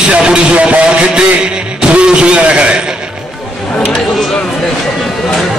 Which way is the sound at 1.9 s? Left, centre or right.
Right.